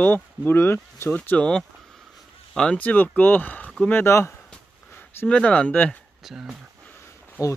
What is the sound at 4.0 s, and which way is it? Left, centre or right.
Speech, left.